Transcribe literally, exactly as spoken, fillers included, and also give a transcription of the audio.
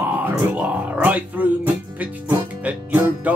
I threw me pitchfork at your dog.